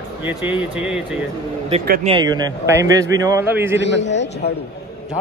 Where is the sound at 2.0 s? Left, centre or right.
Centre.